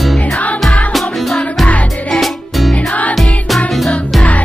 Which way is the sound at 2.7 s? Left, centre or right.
Left.